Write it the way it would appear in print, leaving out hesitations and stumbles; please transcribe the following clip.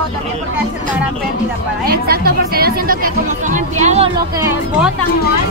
También porque es una gran pérdida para él. Exacto, porque yo siento que como son empleados los que votan o algo.